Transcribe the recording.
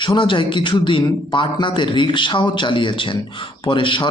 শোনা যায় কিছুদিন পাটনাতে রিকশাও চালিয়েছেন। পরে।